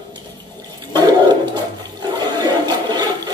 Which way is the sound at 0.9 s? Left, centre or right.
Centre.